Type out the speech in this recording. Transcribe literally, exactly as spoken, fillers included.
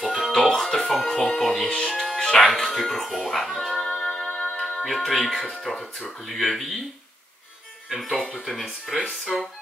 Von der Tochter vom Komponist geschenkt bekommen haben. Wir trinken dazu Glühwein, einen doppelten Espresso.